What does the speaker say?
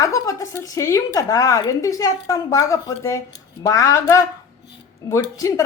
బాగోపోతే అసలు చెయ్యం కదా, ఎందుకు చేస్తాం బాగోపోతే? బాగా వచ్చిన.